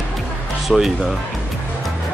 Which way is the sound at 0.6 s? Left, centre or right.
Centre.